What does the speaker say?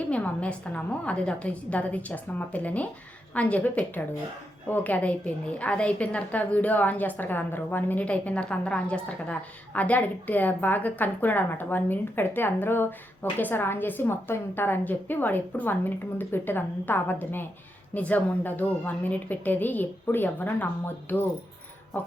మేము అమ్మేస్తున్నాము, అది దత్తత ఇచ్చేస్తున్నాం మా పిల్లని అని చెప్పి పెట్టాడు. ఓకే, అది అయిపోయింది. అది అయిపోయిన తర్వాత వీడియో ఆన్ చేస్తారు కదా అందరూ, 1 మినిట్ అయిపోయిన తర్వాత అందరూ ఆన్ చేస్తారు కదా, అదే అడిగి బాగా కనుక్కున్నాడు అనమాట. 1 మినిట్ పెడితే అందరూ ఒకేసారి ఆన్ చేసి మొత్తం వింటారని చెప్పి వాడు ఎప్పుడు 1 మినిట్ ముందు పెట్టేది అంతా అబద్ధమే, నిజం ఉండదు. 1 మినిట్ పెట్టేది ఎప్పుడు ఎవరు నమ్మొద్దు.